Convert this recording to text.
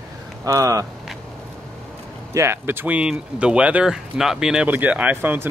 Yeah, between the weather, not being able to get iPhones and